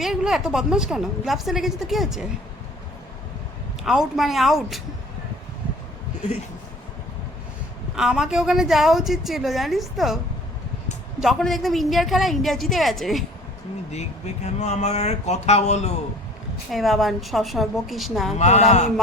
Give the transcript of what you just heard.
এগুলো এত বদমাশ কেন? গ্লাভসে লেগেছে তো কি হয়েছে? আউট মানে আউট। আমাকে ওখানে যাওয়া উচিত ছিল জানিস তো। যখন দেখতাম ইন্ডিয়ার খেলা, ইন্ডিয়া জিতে গেছে। তুমি দেখবে কেন? আমার আর কথা বলো। এই বাবা, সবসময় বকিস না। মা। তোর আমি।